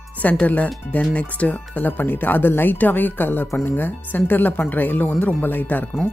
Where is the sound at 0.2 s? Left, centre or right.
Left.